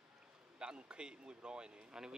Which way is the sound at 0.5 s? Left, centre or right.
Right.